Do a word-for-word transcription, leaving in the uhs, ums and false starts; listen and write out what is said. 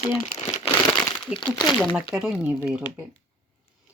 І купила макаронні вироби.